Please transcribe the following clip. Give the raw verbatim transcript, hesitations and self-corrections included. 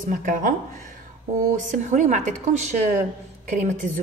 Macaron. وسمحوا لي ما عطيتكمش كريمة الزبدة.